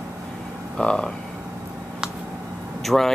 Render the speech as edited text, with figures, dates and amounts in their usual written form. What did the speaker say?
Drying.